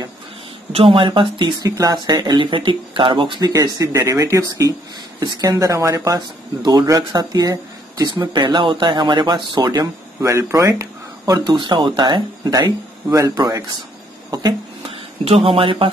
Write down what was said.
जो हमारे पास तीसरी क्लास है aliphatic carboxylic acid derivatives की, इसके अंदर हमारे पास दो ड्रग्स आती है, जिसमें पहला होता है हमारे पास सोडियम वेल्प्रोएट और दूसरा होता है डाई वेल्प्रोएक्स। ओके, जो हमारे पास